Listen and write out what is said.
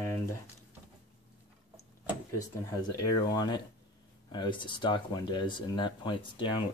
And the piston has an arrow on it, or at least the stock one does, and that points down.